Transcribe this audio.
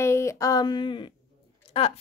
At